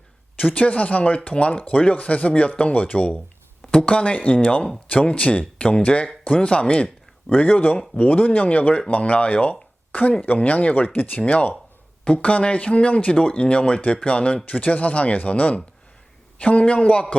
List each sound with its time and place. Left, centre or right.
0.3 s speech: left
7.3 s speech: left
12.0 s speech: left